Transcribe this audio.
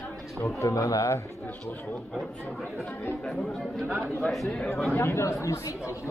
Sagt er, nein, nein, das was hat, hat's.